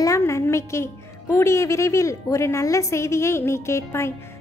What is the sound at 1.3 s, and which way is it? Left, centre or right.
A woman's voice, left.